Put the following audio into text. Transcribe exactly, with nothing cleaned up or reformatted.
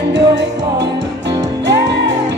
ด้วยคน